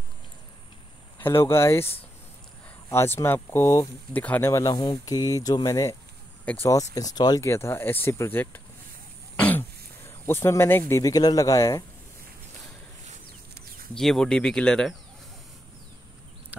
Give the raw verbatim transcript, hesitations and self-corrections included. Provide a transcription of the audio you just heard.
Hello guys, आज मैं आपको दिखाने वाला हूं कि जो मैंने एग्जॉस्ट इंस्टॉल किया था S C project, उसमें मैंने एक डीबी किलर लगाया है। ये वो डीबी किलर है।